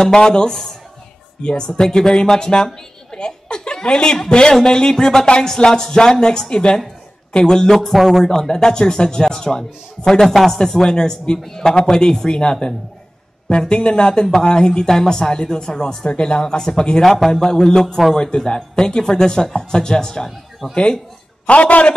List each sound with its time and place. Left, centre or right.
0.0 s a man's voice: centre
8.2 s a man's voice: centre
17.2 s speech: centre
17.6 s a man's voice: centre
21.5 s a man's voice: left